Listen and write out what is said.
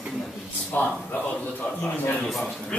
Span və adlı torpaq.